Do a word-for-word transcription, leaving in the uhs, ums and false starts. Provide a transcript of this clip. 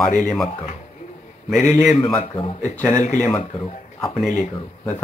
हमारे लिए मत करो, मेरे लिए मत करो, इस चैनल के लिए मत करो, अपने लिए करो।